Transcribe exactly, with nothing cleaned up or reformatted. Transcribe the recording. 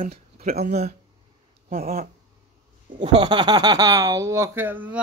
And put it on there. Like that. Wow, look at that.